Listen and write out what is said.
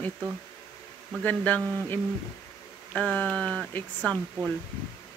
Ito. Magandang example.